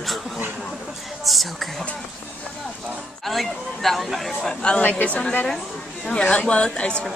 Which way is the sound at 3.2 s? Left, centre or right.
Centre.